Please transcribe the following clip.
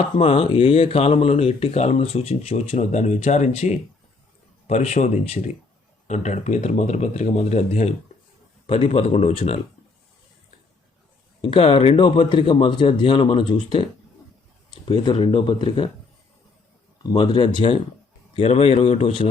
ఆత్మ ఏ ఏ కాలములను ఎట్టి కాలమును సూచించి వచ్చినో దాన్ని విచారించి పరిశోధించిరి అంటాడు పేతురు మొదటి పత్రిక మొదటి అధ్యాయం 10-11 వచనాలు. ఇంకా రెండవ పత్రిక మొదటి అధ్యాయంలో మనం చూస్తే, పేతురు రెండవ పత్రిక మొదటి అధ్యాయం 20-21 వచనాలు.